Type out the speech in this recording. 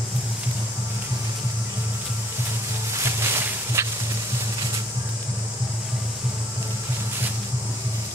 (no speech)